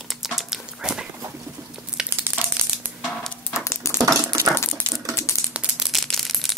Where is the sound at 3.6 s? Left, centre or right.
Left.